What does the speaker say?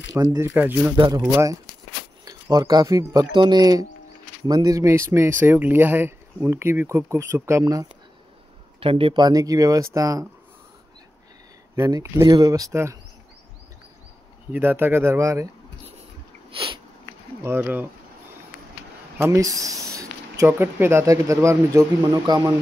मंदिर का जीर्णोद्धार हुआ है और काफ़ी भक्तों ने मंदिर में इसमें सहयोग लिया है, उनकी भी खूब खूब शुभकामना। ठंडे पानी की व्यवस्था, रहने के लिए व्यवस्था, ये दाता का दरबार है। और हम इस चौखट पे दाता के दरबार में जो भी मनोकामना।